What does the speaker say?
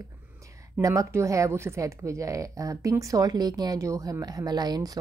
नमक जो है वो सफ़ेद के बजाय पिंक सॉल्ट लेके आए, जो हिमालयन।